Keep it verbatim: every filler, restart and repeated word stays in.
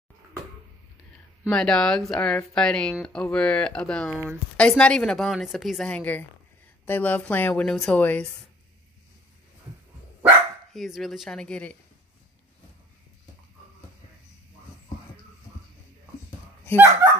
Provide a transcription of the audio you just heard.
My dogs are fighting over a bone. It's not even a bone, it's a piece of hanger. They love playing with new toys. He's really trying to get it. He wants